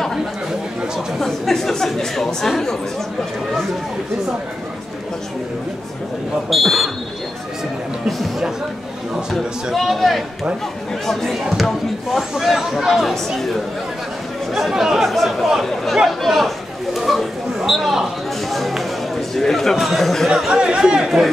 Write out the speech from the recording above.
C'est une histoire ancienne. Non, c'est Bastien qui m'a. Ouais. Merci. Ça c'est pas très bien.